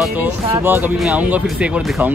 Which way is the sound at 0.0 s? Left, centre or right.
Centre.